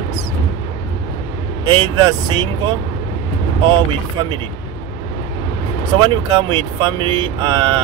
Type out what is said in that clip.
Either single or with family. So when you come with family,